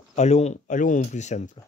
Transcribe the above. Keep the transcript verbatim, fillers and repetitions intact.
Allons, allons au plus simple.